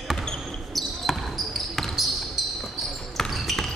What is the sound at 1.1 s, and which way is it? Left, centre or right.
Basketball bounce, centre.